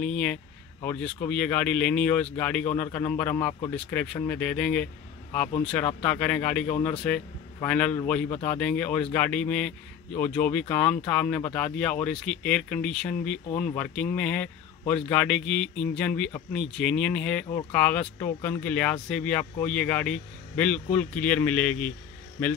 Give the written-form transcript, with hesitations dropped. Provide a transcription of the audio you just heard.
नहीं है। और जिसको भी ये गाड़ी लेनी हो, इस गाड़ी का ओनर का नंबर हम आपको डिस्क्रिप्शन में दे देंगे, आप उनसे रब्ता करें गाड़ी के ओनर से, फाइनल वही बता देंगे। और इस गाड़ी में जो भी काम था हमने बता दिया। और इसकी एयर कंडीशन भी ऑन वर्किंग में है और इस गाड़ी की इंजन भी अपनी जेन्युइन है और कागज़ टोकन के लिहाज से भी आपको ये गाड़ी बिल्कुल क्लियर मिलेगी।